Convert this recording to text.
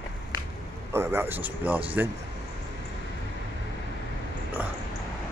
I'm about to lost my glasses then.